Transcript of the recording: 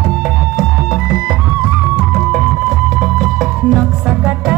নকশা কাটা।